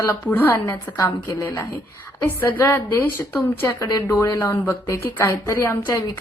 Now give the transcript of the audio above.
पुढं आणण्याचं काम केलेलं आहे. आणि सगळा देश तुमच्याकडे डोळे लावून बघते की काहीतरी आमच्या.